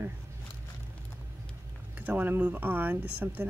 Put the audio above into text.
Because I want to move on to something